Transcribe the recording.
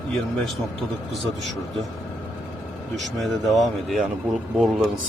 25.9'a düşürdü. Düşmeye de devam ediyor. Yani bu boruların.